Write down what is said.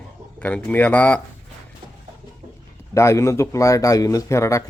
कारण की मी याला डावीनं झोपलाय, डावीनंच फेरा टाकली.